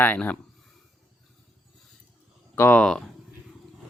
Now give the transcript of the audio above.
ได้นะครับ ก็